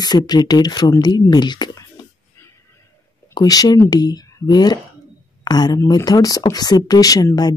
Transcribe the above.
Separated from the milk. Question D. Where are methods of separation by